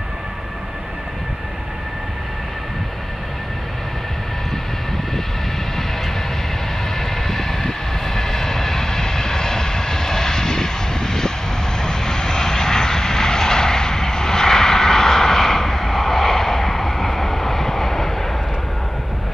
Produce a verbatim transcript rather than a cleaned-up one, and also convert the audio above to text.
(no speech)